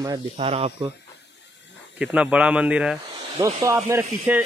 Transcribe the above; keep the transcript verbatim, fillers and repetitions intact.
मैं दिखा रहा हूँ आपको कितना बड़ा मंदिर है। दोस्तों आप मेरे पीछे।